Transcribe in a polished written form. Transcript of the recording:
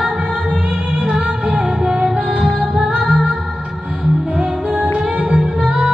이렇게 되나봐. 내 눈에는.